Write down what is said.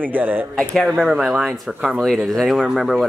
Get it. I can't remember my lines for Carmelita. Does anyone remember what